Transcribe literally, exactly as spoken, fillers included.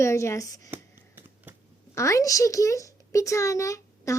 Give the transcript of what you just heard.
Göreceğiz. Aynı şekil bir tane daha.